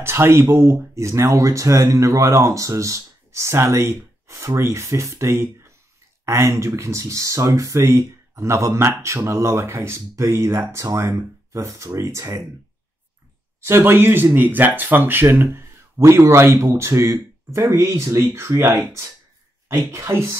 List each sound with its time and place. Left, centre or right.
0.0 s speech: right
13.7 s speech: right